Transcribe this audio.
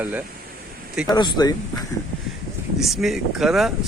Tek Karasu'dayım. İsmi Kara.